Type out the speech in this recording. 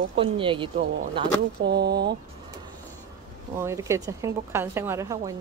꽃 얘기도 나누고 이렇게 행복한 생활을 하고 있는.